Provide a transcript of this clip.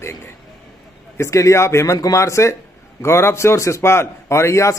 देंगे। इसके लिए आप हेमंत कुमार से, गौरव से और शिशपाल और अय्या से।